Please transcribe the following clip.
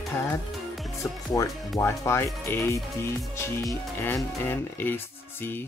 Pad. It supports Wi-Fi A, B, G, N, N, A, C.